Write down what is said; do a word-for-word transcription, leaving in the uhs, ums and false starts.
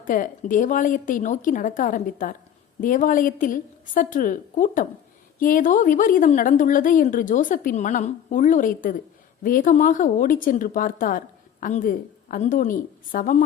தேவாலயத்தை நோக்கி நடக்க ஆரம்பித்தார். தேவாலயத்தில் சற்று கூட்டம். ஏதோ விபரீதம் நடந்துள்ளது என்று ஜோசப்பின் மனம் உள்ளுரைத்தது. வேகமாக ஓடிச் சென்று பார்த்தார். அங்கு அந்தோணி சவமாக.